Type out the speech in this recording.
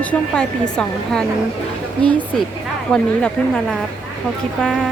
ช่วงปลายปี 2020 วันนี้เราเพิ่งมารับเพราะคิดว่า